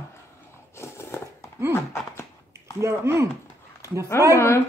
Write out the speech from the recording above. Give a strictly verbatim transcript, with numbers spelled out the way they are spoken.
Mm. The, mm. The flavor.